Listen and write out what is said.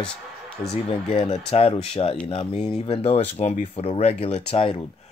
is even getting a title shot, you know what I mean? Even though it's going to be for the regular title.